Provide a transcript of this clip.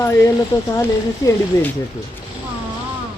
ఏళ్ళతో సహా లేచేసి ఎండిపోయింది చెట్టు.